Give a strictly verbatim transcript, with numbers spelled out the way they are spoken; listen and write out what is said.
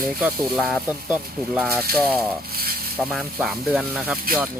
นี้ก็ตุลาต้นต้นตุลาก็ ประมาณ สาม เดือนนะครับ ยอดนี้